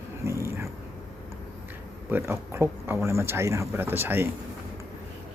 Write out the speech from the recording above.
นี่นะครับ เปิดเอาครกเอาอะไรมาใช้นะครับ เวลาจะใช้